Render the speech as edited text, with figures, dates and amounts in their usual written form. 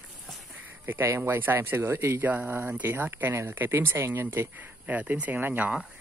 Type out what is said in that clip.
Thì cây em quay sao em sẽ gửi y cho anh chị hết. Cây này là cây tím sen nha anh chị. Đây là tím sen lá nhỏ.